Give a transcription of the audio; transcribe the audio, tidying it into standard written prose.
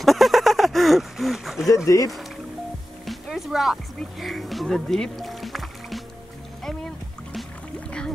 Is it deep? There's rocks, be careful. Is it deep? I mean,